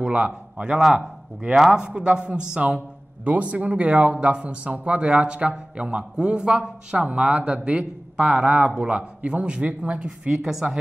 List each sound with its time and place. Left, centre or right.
0.0 s a man's voice: right